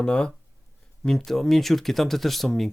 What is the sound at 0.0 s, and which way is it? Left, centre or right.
Speech, centre.